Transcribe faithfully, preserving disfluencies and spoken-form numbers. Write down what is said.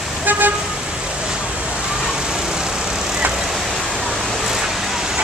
(no speech)